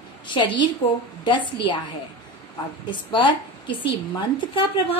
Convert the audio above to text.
शरीर को डस लिया है। अब इस पर किसी मंत्र का प्रभाव।